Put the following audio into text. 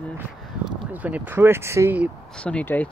It's been a pretty sunny day.